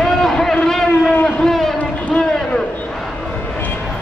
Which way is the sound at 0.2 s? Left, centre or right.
Centre.